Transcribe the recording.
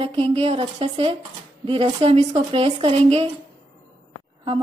रखेंगे और अच्छे से धीरे से हम इसको प्रेस करेंगे। हम।